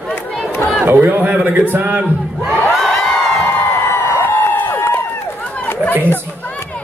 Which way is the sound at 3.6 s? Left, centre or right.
Left.